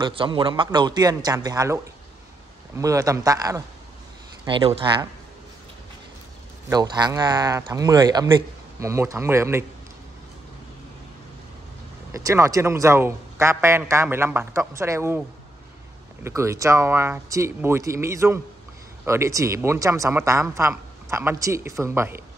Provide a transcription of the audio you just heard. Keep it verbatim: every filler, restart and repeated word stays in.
Đợt gió mùa đông bắc đầu tiên tràn về Hà Nội, mưa tầm tã rồi. Ngày đầu tháng, đầu tháng tháng mười âm lịch, mùng một tháng mười âm lịch. Chiếc nồi chiên không dầu Capen K mười lăm bản cộng xuất e u được gửi cho chị Bùi Thị Mỹ Dung ở địa chỉ bốn trăm sáu mươi tám Phạm Phạm Văn Trị, phường bảy.